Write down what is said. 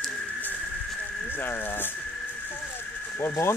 These are Borbon.